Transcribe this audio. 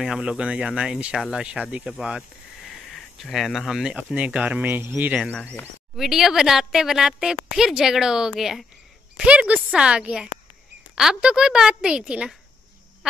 हम लोगों ने जाना है इंशाल्लाह। शादी के बाद जो है ना हमने अपने घर में ही रहना है। वीडियो बनाते बनाते फिर झगड़ा हो गया, फिर गुस्सा आ गया। अब तो कोई बात नहीं थी ना।